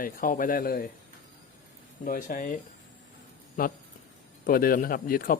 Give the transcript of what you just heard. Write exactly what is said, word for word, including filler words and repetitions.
เข้าไปได้เลย โดยใช้ น็อต ตัวเดิมนะครับ ยึดเข้า